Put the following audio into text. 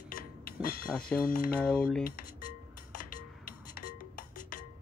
Hace una doble.